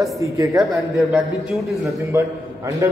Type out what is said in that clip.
Ck cap, and their magnitude is nothing but under